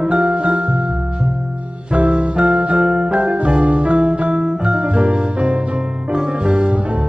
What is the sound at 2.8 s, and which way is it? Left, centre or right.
Music, right.